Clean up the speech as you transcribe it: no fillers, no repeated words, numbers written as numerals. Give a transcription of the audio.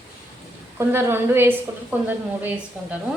కొందరు 2 వేసుకుంటారు, కొందరు 3 వేసుకుంటారు.